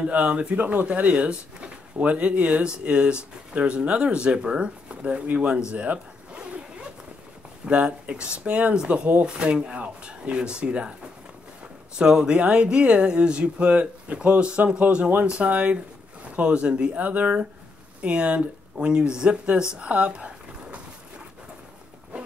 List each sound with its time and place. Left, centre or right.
0.1 s speech: right
5.7 s zipper: right
7.6 s speech: right
12.0 s speech: centre
17.0 s speech: right
19.7 s a sound: right